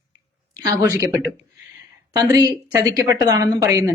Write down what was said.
ആഘോഷിക്കപ്പെട്ടു. തന്ത്രി ചതിക്കപ്പെട്ടതാണെന്നും പറയുന്നുണ്ട്.